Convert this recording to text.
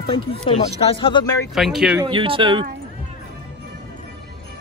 Thank you so much, guys. Have a Merry Christmas. Thank you. You too.